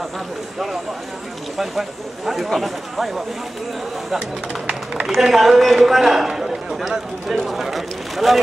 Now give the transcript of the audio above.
ఇతనికి 60,000 రూపాయల.